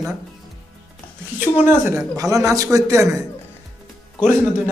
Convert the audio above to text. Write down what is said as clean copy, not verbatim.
না, কিছু মনে আছে না? ভালো নাচ করতে আমি করিস না তুই?